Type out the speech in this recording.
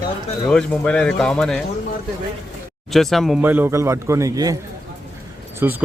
రోజు ముంబైలో ఇది కామనే. వచ్చేసాం ముంబై లోకల్ పట్టుకోనీకి. చూసుకో.